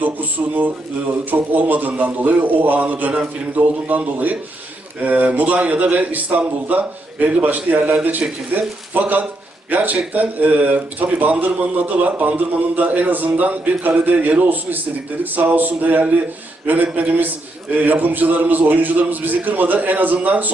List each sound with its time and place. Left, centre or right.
0.0 s a man's voice: right